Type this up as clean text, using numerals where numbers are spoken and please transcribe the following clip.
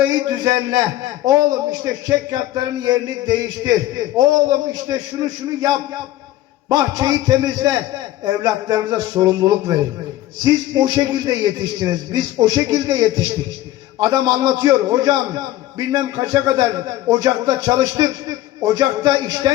Düzenle. Oğlum işte çekyatların yerini değiştir. Oğlum işte şunu şunu yap. Bahçeyi temizle. Evlatlarınıza sorumluluk verin. Siz o şekilde yetiştiniz. Biz o şekilde yetiştik. Adam anlatıyor. Hocam bilmem kaça kadar ocakta çalıştık. Ocakta işten